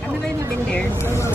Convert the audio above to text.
I've never even been there.